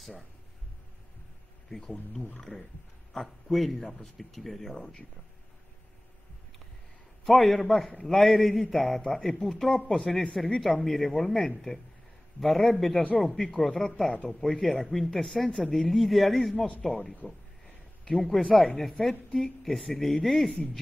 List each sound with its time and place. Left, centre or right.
3.1 s a man's voice: centre
4.7 s speech: centre
7.2 s a woman's voice: centre
9.8 s speech: centre
10.3 s a woman's voice: centre